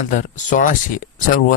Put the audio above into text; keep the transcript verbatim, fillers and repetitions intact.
नंतर सोळाशे सर्व.